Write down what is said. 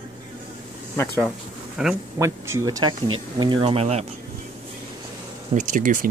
Maxwell, I don't want you attacking it when you're on my lap. With your goofy.